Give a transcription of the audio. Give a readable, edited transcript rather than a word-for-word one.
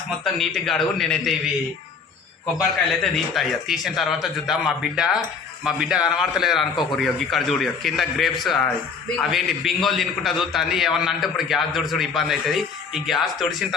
మొత్తం నీట్గా అడుగు. నేనైతే ఇవి కొబ్బరికాయలు అయితే తీస్తాయి. తీసిన తర్వాత చూద్దాం. మా బిడ్డ కనబడతలేదు అనుకోకూరు. ఇక్కడ చూడు, కింద గ్రేప్స్ అవేంటి బింగోలు తినుకుంటా చూస్తుంది. ఏమన్నా అంటే ఇప్పుడు గ్యాస్ తుడుచుడు ఇబ్బంది అవుతుంది. ఈ గ్యాస్ తుడిచిన.